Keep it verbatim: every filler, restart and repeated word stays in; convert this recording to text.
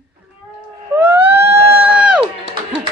Woo!